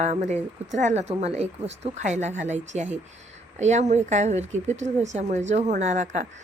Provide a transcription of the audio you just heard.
काळामध्ये कुत्र्याला तुम्हाला एक वस्तू खायला घालायची आहे. यामुळे काय होईल की पितृदोषामुळे जो होणारा का.